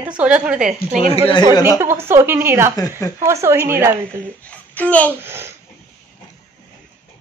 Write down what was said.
तो सो जा थोड़ी देर, लेकिन वो सो ही नहीं रहा, वो सो ही नहीं रहा बिल्कुल भी। नहीं।